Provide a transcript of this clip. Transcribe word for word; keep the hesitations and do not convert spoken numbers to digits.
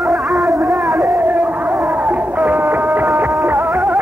عزغالي.